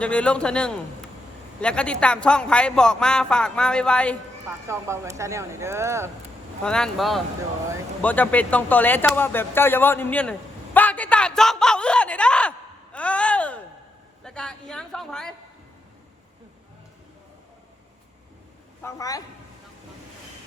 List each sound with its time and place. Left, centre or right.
0.0 s speech: centre
4.7 s speech: centre
6.7 s speech: centre
18.8 s a man's voice: centre